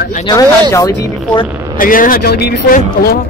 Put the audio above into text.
I never had Jollibee before. Have you ever had Jollibee before? Aloha?